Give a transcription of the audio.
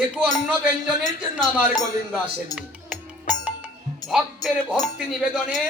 অন্ন ব্যঞ্জনের জন্য আমার গোবিন্দ আসেননি, ভক্তের ভক্তি নিবেদনে।